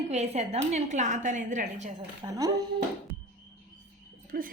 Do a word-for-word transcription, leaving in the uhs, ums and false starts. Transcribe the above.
వేసేద్దాం. నేను క్లాత్ అనేది రెడీ చేసేస్తాను ఇప్పుడు.